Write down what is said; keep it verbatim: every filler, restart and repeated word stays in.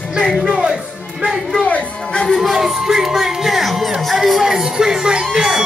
Make noise! Make noise! Everybody scream right now! Everybody scream right now!